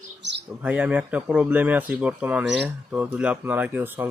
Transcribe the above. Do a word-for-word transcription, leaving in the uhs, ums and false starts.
তো ভাই, আমি একটা প্রবলেমে আছি বর্তমানে, তো যদি আপনারা কেউ সলভ।